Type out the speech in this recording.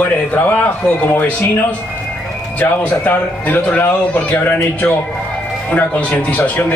Lugares de trabajo, como vecinos, ya vamos a estar del otro lado porque habrán hecho una concientización de